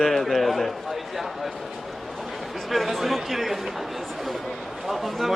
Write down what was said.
네.